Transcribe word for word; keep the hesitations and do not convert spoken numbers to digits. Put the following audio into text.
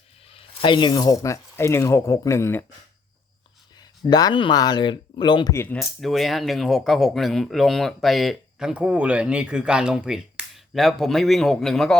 ไอ้หนึ่งหกนะไอ้หนึ่งหกหกหนึ่งเนี่ย ดันมาเลยลงผิดนะดูเลยฮะหนึ่งหกกับหกหนึ่งลงไปทั้งคู่เลย นี่คือการลงผิด แล้วผมให้วิ่งหกหนึ่งมันก็